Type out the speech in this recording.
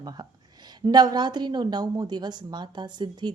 નવરાત્રિનો નવમો દિવસ માતા સિદ્ધિ.